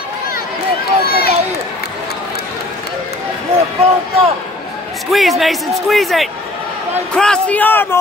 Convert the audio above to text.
Squeeze, Mason, squeeze it. Cross the arm.